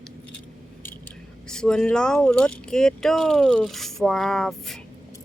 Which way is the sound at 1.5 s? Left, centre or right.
Centre.